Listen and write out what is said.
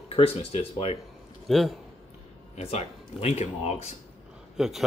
Christmas display. Yeah. And it's like Lincoln Logs. Yeah.